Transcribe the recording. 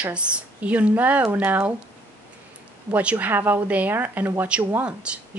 You know now what you have out there and what you want.